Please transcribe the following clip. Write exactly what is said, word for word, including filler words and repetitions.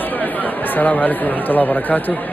السلام عليكم ورحمة الله وبركاته.